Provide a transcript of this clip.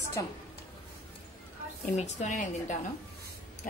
ఇష్టం. ఈ మిర్చితోనే నేను తింటాను.